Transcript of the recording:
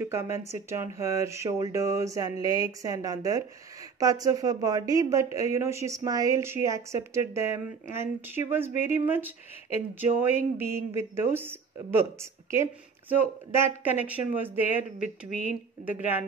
To come and sit on her shoulders and legs and other parts of her body, but she smiled, she accepted them, and she was very much enjoying being with those birds. Okay, so that connection was there between the